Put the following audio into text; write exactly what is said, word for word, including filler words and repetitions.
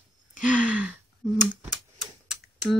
Mm.